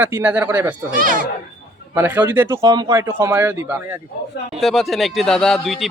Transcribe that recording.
3000 করে ব্যস্ত হয়ে, মানে কেউ যদি একটু কম কয় একটু কমায়ও দিবা। দেখতে পাচ্ছেন একটি দাদা দুইটি।